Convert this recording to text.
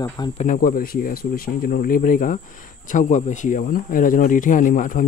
ဘယ်နှကွက်ပဲရှိတယ်ဆိုလို့ရှိရင် ကျွန်တော်တို့လေး break က6ကွက်ပဲရှိတယ်ပေါ့နော်။အဲ့တော့ကျွန်တော်ဒီထက်ကနေမှအထွက်